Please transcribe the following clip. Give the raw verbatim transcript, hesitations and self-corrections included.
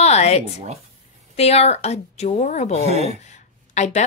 That's a little rough. They are adorable. I bet.